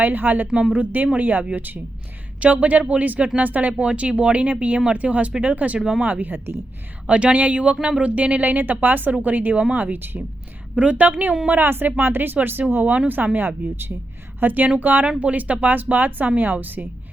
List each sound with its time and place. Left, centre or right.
0.0 s speech: right
0.4 s a woman's voice: centre
0.7 s speech: right
2.4 s speech: right
6.3 s a woman's voice: right
7.1 s speech: right
10.8 s speech: right
11.0 s speech: right
11.6 s speech: right
15.2 s speech: right